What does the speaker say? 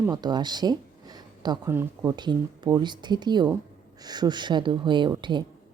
মতো আসে, তখন কঠিন পরিস্থিতিও সুস্বাদু হয়ে ওঠে।